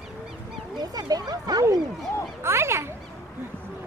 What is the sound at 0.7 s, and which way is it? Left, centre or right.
Speech, right.